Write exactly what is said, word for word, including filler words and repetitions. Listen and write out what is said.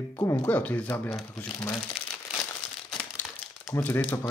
Comunque è utilizzabile anche così com'è. Come ti ho detto,